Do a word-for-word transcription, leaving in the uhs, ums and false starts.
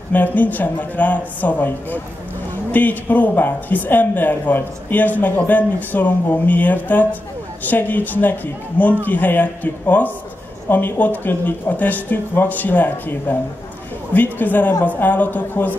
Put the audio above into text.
Mert nincsenek rá szavaik. Tégy próbát, hisz ember vagy, értsd meg a bennük szorongó miértet, segíts nekik, mondd ki helyettük azt, ami ott ködlik a testük vaksi lelkében. Vidd közelebb az állatokhoz.